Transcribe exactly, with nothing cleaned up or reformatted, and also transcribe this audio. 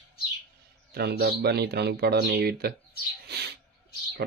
ત્રણ દાબવાની, ત્રણ ઉપાડવાની, એવી રીતે.